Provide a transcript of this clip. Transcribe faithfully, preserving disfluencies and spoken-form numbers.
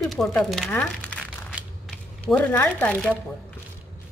போட்டோம்னா ஒரு நாள் காஞ்சா போதும்.